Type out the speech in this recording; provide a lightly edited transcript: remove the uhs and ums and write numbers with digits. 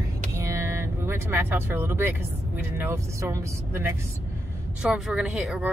And we went to Matt's house for a little bit because we didn't know if the next storms were gonna hit or